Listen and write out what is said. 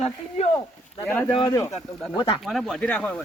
થકી ગયો. એને જવા દો. ઉભો થા. મને બોધી રાખો હવે.